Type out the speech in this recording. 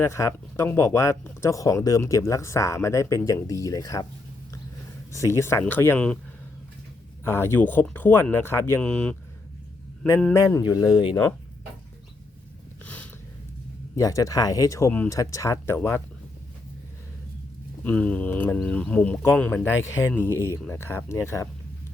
นะครับ ต้องบอกว่าเจ้าของเดิมเก็บรักษามาได้เป็นอย่างดีเลยครับ สีสันเขายัง อยู่ครบถ้วนนะครับ ยัง แน่นๆอยู่เลยเนาะ อยากจะถ่ายให้ชมชัดๆ แต่ว่า มันมุมกล้องมันได้แค่นี้เองนะครับ เนี่ยครับ